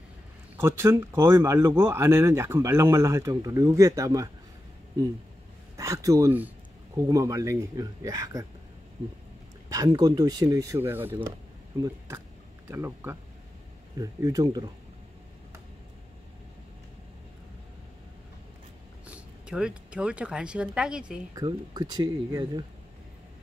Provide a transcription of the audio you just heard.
겉은 거의 마르고 안에는 약간 말랑말랑할 정도로. 요게 아마 딱 좋은 고구마 말랭이. 약간 반건조 신의식으로 해가지고 한번 딱 잘라볼까? 이 정도로. 겨울철 간식은 딱이지. 그치, 이게 아주.